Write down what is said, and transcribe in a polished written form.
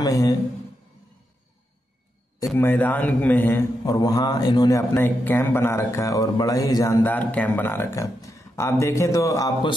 में है, एक मैदान में है और वहाँ इन्होंने अपना एक कैंप बना रखा है और बड़ा ही जानदार कैंप बना रखा है। आप देखें तो आपको।